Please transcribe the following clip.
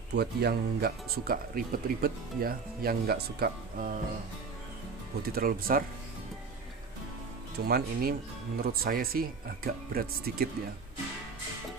Buat yang nggak suka ribet-ribet ya, yang nggak suka bodi terlalu besar. Cuman ini menurut saya sih agak berat sedikit ya.